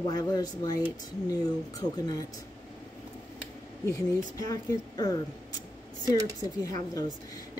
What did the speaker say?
Wyler's Light New Coconut. You can use packet or syrups if you have those.